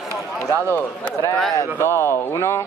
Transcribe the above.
Jurado, 3, 2, 1.